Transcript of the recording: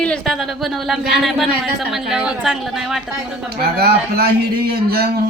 निलेश दादाला बनवला, मी नाही बनवायचं म्हणल्यावर चांगलं नाही वाटत म्हणून मी बनवला. अगं, आपला हिडी एन्जॉय म्हणून.